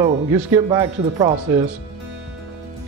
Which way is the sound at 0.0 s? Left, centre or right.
Centre.